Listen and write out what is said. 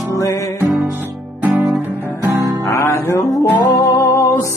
I have walked.